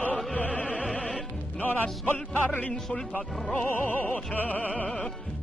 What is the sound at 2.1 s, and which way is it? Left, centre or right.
Music, left.